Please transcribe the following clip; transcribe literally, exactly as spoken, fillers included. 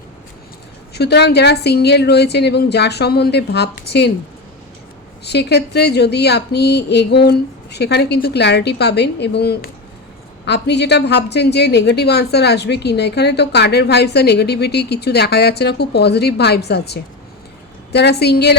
সুতরাং যারা সিঙ্গেল রয়েছেন এবং যার সম্বন্ধে ভাবছেন, সেক্ষেত্রে যদি আপনি এগোন, সেখানে কিন্তু ক্ল্যারিটি পাবেন। এবং আপনি যেটা ভাবছেন যে নেগেটিভ আনসার আসবে কি না, এখানে তো কার্ডের ভাইবস আর নেগেটিভিটি কিছু দেখা যাচ্ছে না, খুব পজিটিভ ভাইবস আছে। যারা সিঙ্গেল।